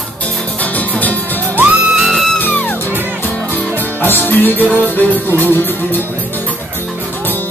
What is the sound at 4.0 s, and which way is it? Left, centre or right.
Music, left.